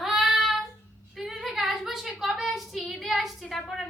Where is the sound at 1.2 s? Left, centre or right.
Centre.